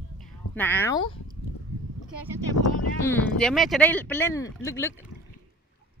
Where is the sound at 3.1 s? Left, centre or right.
Centre.